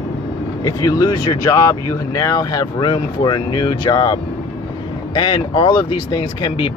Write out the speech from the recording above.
If you lose your job, you now have room for a new job. And all of these things can be